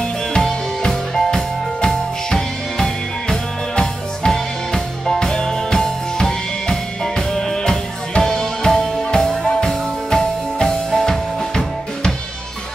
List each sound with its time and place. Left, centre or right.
0.3 s music: centre